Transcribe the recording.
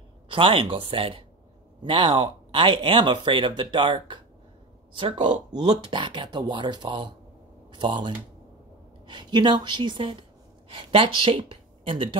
Triangle said, "Now I am afraid of the dark." Circle looked back at the waterfall, falling. "You know," she said, "that shape in the